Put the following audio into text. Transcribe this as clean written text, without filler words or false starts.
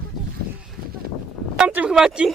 W tamtym chyba odcinku.